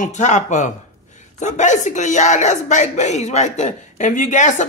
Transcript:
On top of them. So basically, y'all, that's baked beans right there. And if you got some